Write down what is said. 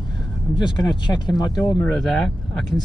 I'm just going to check in my door mirror there. I can